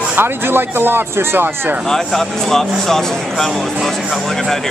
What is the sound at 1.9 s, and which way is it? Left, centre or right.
Speech, centre.